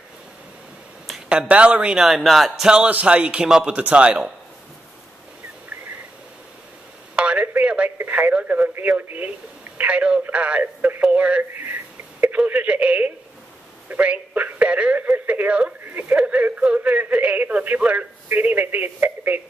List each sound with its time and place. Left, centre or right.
1.5 s a man's voice: centre
2.0 s speech: centre
2.8 s a man's voice: centre
7.2 s a sound: centre
8.0 s radio: centre
9.8 s a sound: centre
11.5 s telephone: right
15.8 s speech: right